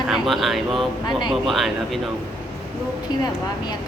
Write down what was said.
ถามว่าอายบ่ บ่อายแล้วพี่น้อง ลูกที่แบบว่ามีอา